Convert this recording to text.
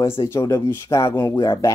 SHOW Chicago, and we are back.